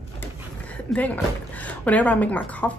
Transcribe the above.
Dang, whenever I make my coffee.